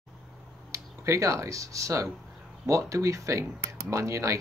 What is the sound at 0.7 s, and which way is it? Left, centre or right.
Speech, right.